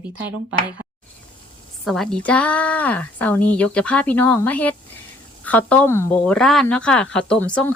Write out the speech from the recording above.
พริกไทยลงไปค่ะ สวัสดีจ้าเช้านี้ยกจะพาพี่น้องมาเฮ็ด ข้าวต้มโบราณเนาะค่ะข้าวต้มทรง